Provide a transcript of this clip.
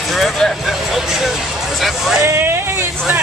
Hey, it's not.